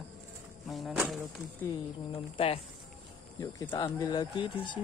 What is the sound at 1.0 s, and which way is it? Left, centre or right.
Speech, centre.